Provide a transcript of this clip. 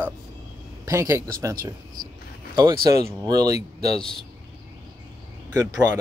Pancake dispenser. OXO's really does good product.